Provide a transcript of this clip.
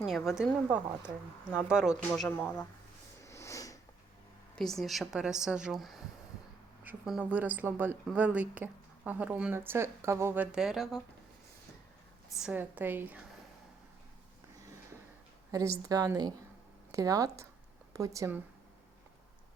Ні, води небагато, наоборот, може, мало. Пізніше пересажу, щоб воно виросло велике, огромне. Це кавове дерево. Це той різдвяний квят. Потім.